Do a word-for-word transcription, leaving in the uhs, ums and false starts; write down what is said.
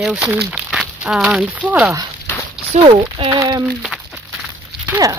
Nelson and Flora. So, um, yeah.